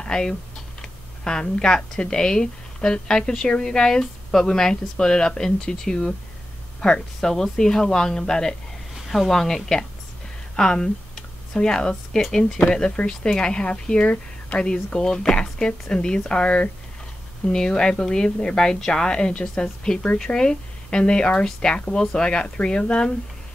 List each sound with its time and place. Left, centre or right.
0.0 s speech: centre
7.2 s speech: centre
12.7 s speech: left